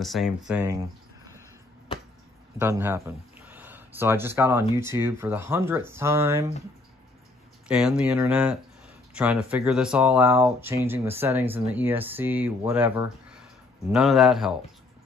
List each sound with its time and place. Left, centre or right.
0.0 s speech: centre
2.6 s speech: centre
7.6 s speech: centre